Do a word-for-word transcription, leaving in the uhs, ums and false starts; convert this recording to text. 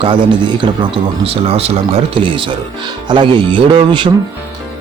కాదనేది ఇక్కడ ప్రవక్త ముహమ్మద్ సల్లాహు సలం గారు తెలియజేశారు. అలాగే ఏడవ విషయం.